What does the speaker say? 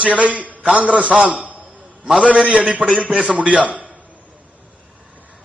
அரசியலை காங்கிரசால் மதவெறி அடிப்படையில் பேச முடியாது.